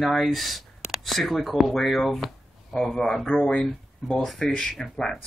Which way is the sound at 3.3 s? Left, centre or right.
Left.